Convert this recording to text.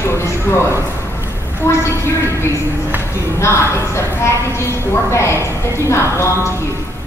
Or destroyed. For security reasons, do not accept packages or bags that do not belong to you.